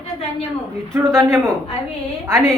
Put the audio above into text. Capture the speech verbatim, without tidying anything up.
ధన్యము. ఇచ్చుడు ధన్యము. అవి అని.